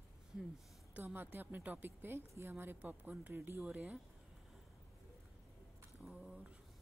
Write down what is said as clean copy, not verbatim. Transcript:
तो हम आते हैं अपने टॉपिक पे। ये हमारे पॉपकॉर्न रेडी हो रहे हैं और।